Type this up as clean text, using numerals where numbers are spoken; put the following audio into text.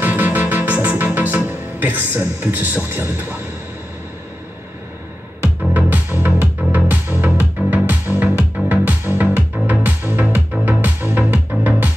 Ça, c'est pas possible. Personne ne peut se sortir de toi.